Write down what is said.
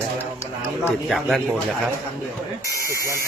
ติดจากด้านบนนะครับ